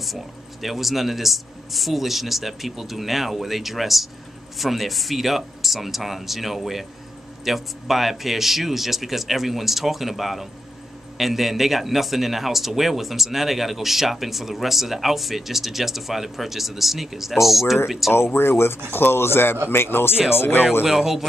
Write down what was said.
Uniforms. There was none of this foolishness that people do now where they dress from their feet up sometimes, you know, where they'll buy a pair of shoes just because everyone's talking about them, and then they got nothing in the house to wear with them, so now they got to go shopping for the rest of the outfit just to justify the purchase of the sneakers. That's stupid to me. Or we're with clothes that make no sense to go with. Wear a whole bunch.